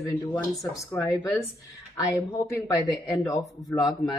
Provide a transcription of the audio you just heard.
71 subscribers. I am hoping by the end of Vlogmas.